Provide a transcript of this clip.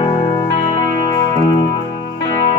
(no speech)